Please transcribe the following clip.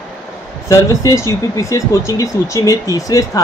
सर्वश्रेष्ठ UP PCS coaching की सूची में तीसरे स्थान।